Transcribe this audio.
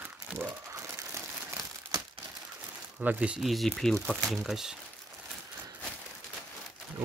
Wow. I like this easy peel packaging, guys.